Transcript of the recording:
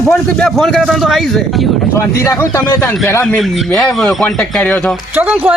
Phone, બે phone કર્યા તને તો આવી છે. શાંતિ રાખો તમે. તાન પેલા મેં કોન્ટેક્ટ કર્યો હતો. ચોકન.